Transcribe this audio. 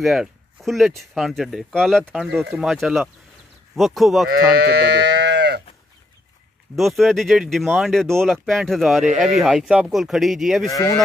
ویڑ کھلے چ تھن چڈے، کالا تھن دوستو، ماشاءاللہ وکھو وکھ تھن چڈا دوستو۔ دوستو، ایہدی جیہڑی ڈیمانڈ ہے 2,65,000 ہے۔ ایہہ وی حاجی صاحب کول کھڑی جی، ایہہ وی سون۔